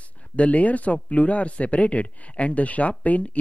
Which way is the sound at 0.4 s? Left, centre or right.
Left.